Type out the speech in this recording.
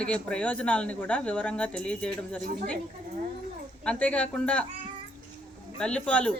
ప్రయోజనాలని కూడా వివరంగా తెలియజేయడం జరిగింది. అంతేకాకుండా తల్లిపాలు.